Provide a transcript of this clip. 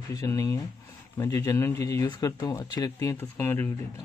Official नहीं है। मैं जो जेन्युइन चीज़ें यूज़ करता हूँ, अच्छी लगती हैं तो उसका मैं रिव्यू देता हूँ।